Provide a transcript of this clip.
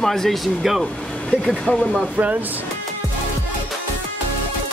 Customization go. Pick a color, my friends.